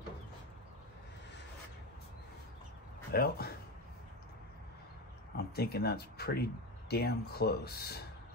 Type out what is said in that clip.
Well, I'm thinking that's pretty damn close.